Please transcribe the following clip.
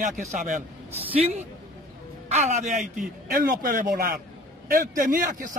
Que saber, sin ala de Haití, él no puede volar. Él tenía que saber.